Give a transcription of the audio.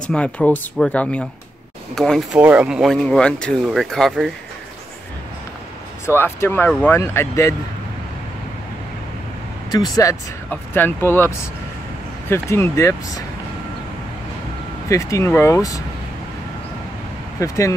It's my post-workout meal. Going for a morning run to recover. So after my run, I did 2 sets of 10 pull-ups, 15 dips, 15 rows, 15